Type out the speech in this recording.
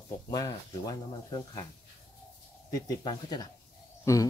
ปรกมากหรือว่าน้ำมันเครื่องขาด ติดติดไปก็จะดับ อืม